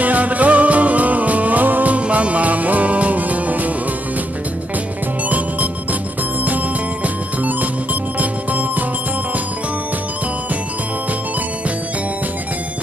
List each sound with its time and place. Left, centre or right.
0.0 s music: right
7.4 s music: right